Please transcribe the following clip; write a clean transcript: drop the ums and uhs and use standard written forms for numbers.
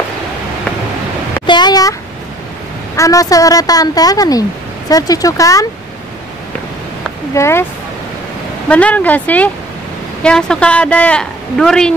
Teh ya. Anu seueuretan teh geuning. Seueur cucukan. Guys. Bener nggak sih? Yang suka ada durinya.